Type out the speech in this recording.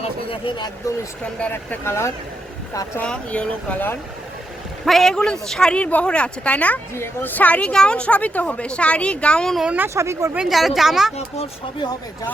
কালারটা দেখেন, একদম স্ট্যান্ডার্ড একটা কালার, কাঁচা ইয়েলো কালার। ভাই, এগুলো শাড়ির বহরে আছে, তাই না? জি, এগুলো। শাড়ি, গাউন সবই তো হবে। শাড়ি, গাউন, ওড়না সবই করবেন। যারা জামা কাপড় সবই হবে যা।